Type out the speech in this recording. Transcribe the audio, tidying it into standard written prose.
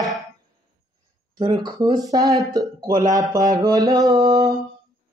ତୋର ଖୁସା କଲା ପାଗଲ।